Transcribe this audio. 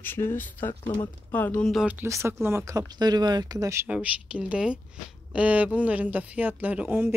Üçlü saklama, pardon dörtlü saklama kapları var arkadaşlar bu şekilde. Bunların da fiyatları 15.